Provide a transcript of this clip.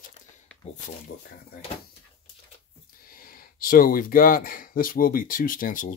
Old phone book kind of thing. So we've got, this will be two stencils.